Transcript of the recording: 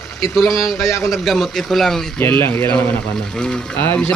Ito lang ang kaya ako naggamot, ito lang. Ito. Yan lang naman ako ano. Ah, ibig.